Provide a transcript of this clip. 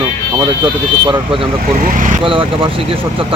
আমাদের যত কিছু করার পর আমরা করবো। সকল এলাকাবাসীকে সোচ্চার।